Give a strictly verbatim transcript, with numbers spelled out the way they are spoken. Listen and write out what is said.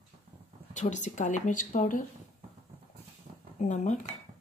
थोड़ी सी काली मिर्च पाउडर, नमक।